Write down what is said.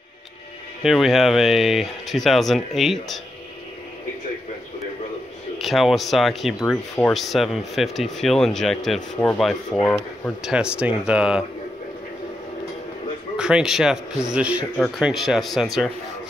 Here we have a 2008 Kawasaki Brute Force 750 fuel injected 4x4. We're testing the crankshaft position or crankshaft sensor.